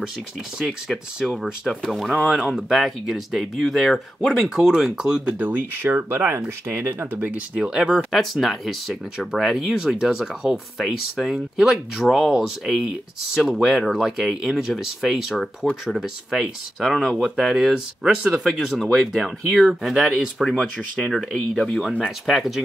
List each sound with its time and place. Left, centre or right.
0.6 s speech: centre; by 5.9 s right
5.9 s speech: right
7.2 s speech: centre
8.1 s speech: centre